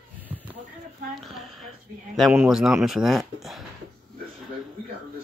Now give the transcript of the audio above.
That one was not meant for that.